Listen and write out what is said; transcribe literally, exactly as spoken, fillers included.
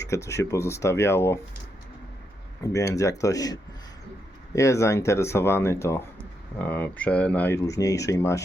Co się pozostawiało. Więc jak ktoś jest zainteresowany, to e, prze najróżniejszej maści.